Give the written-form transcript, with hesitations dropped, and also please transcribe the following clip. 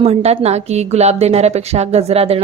म्हणतात ना की गुलाब देणाऱ्यापेक्षा गजरा देणार.